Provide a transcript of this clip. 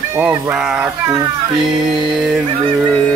On va couper le.